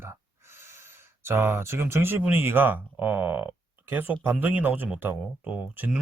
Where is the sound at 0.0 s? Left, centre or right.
Right.